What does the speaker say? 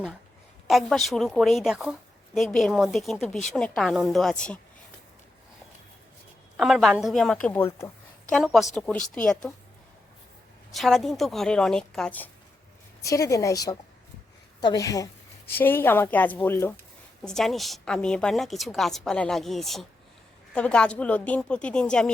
না, একবার শুরু করেই দেখো, দেখবে এর মধ্যে কিন্তু ভীষণ একটা আনন্দ আছে। আমার বান্ধবী আমাকে বলতো, কেন কষ্ট করিস তুই এত, সারাদিন তো ঘরের অনেক কাজ, ছেড়ে দে না এসব। তবে হ্যাঁ, সেই আমাকে আজ বলল যে জানিস, আমি এবার না কিছু গাছপালা লাগিয়েছি, তবে গাছগুলো দিন প্রতিদিন যে আমি